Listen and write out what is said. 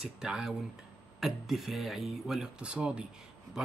التعاون الدفاعي والاقتصادي.